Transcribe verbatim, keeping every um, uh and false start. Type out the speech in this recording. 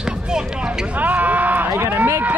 I gotta make